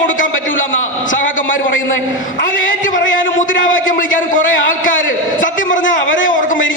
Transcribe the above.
കൊടുക്കാൻ പറ്റൂല എന്നാ സഹാക്കന്മാർ പറയുന്നത്. അത് ഏറ്റു പറയാനും മുദ്രാവാക്യം വിളിക്കാനും കുറെ ആൾക്കാർ. സത്യം പറഞ്ഞാൽ അവരെ ഓർക്കുമ്പോ എനിക്ക്